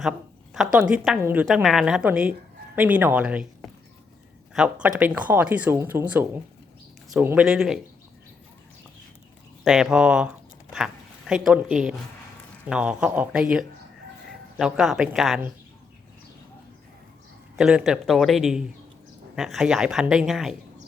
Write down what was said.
ครับ ถ้าต้นที่ตั้งอยู่ตั้งนานนะฮะต้นนี้ไม่มีหน่อเลย ครับ ก็จะเป็นข้อที่สูงสูงสูง สูงไปเรื่อยๆ แต่พอผลักให้ต้นเอน หน่อก็ออกได้เยอะ แล้วก็เป็นการ เจริญเติบโตได้ดี นะขยายพันธุ์ได้ง่าย